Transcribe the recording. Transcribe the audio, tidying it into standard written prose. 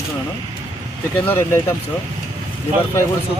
చికెన్లో రెండు items, liver fry కూడా.